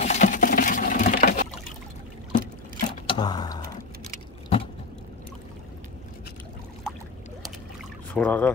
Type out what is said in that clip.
아, 소라가.